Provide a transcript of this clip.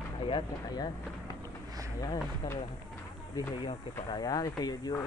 Allá, allá, allá está la... Dije yo que para allá, dije yo.